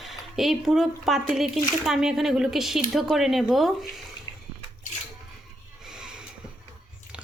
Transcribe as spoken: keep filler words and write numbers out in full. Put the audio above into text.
এই পুরো পাতিলে কিন্তু আমি এখন এগুলোকে সিদ্ধ করে নেব।